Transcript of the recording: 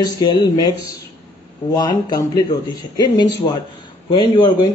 Scale makes one complete rotation. It means what? When you are going